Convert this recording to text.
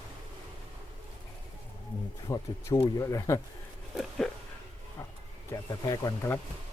มีพวกทิชชู่เยอะเลย แกะแต่แพรก่อนครับ